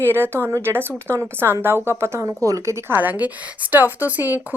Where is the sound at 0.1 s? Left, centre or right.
Right.